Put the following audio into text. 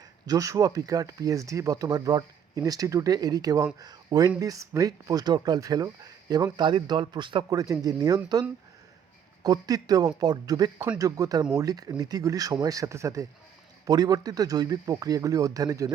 Joshua Piccard, PhD, বর্তমান broad ইনস্টিটিউটে Eric এবং Wendy Smith postdoctoral ফেলো এবং তাদের দল প্রস্তাব করেছেন যে নিয়ন্ত্রণ, কর্তৃত্ব এবং পর্যবেক্ষণযোগ্যতার মৌলিক নীতিগুলি সময়ের সাথে সাথে পরিবর্তিত জৈবিক প্রক্রিয়াগুলি অধ্যয়নের জন্য।